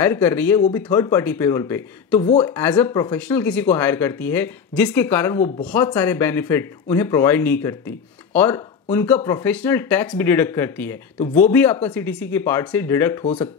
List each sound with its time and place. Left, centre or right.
0.0 s speech: centre
2.2 s speech: left
2.5 s speech: centre